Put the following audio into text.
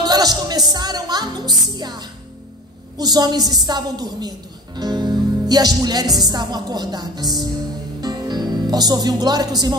Elas começaram a anunciar, os homens estavam dormindo e as mulheres estavam acordadas. Posso ouvir um glória que os irmãos